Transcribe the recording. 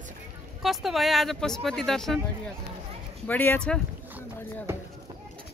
कस्तो भयो आज पशुपति दर्शन? बढिया छ।